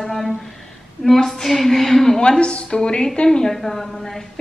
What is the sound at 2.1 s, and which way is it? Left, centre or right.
Speech, left.